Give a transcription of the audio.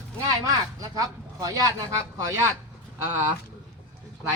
ง่ายมากนะครับ ขออนุญาตนะครับ ขออนุญาต